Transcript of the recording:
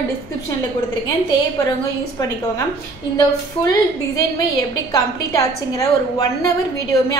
டிஸ்கிரிப்ஷனில் கொடுத்துருக்கேன், தேவைப்படுறவங்க யூஸ் பண்ணிக்கோங்க. இந்த ஃபுல் டிசைனுமே எப்படி கம்ப்ளீட் ஆச்சுங்கிற ஒரு 1 hour வீடியோவுமே.